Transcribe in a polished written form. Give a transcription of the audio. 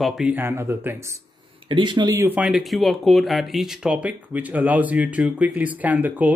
Copy and other things. Additionally, you find a QR code at each topic, which allows you to quickly scan the code.